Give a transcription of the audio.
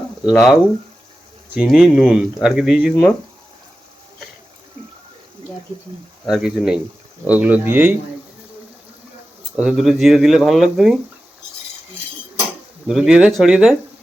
লাউ, চিনি, নুন, আর কি দিয়েছিস মা? আর কিছু নেই, ওগুলো দিয়েই। ওদের দুটো জিরে দিলে ভালো লাগতো নি? দুটো দিয়ে দে, ছড়িয়ে দে।